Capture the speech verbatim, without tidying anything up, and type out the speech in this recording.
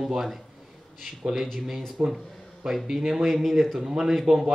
Bomboane. Și colegii mei îmi spun: păi bine mă, Emile, tu nu mănânci bomboane.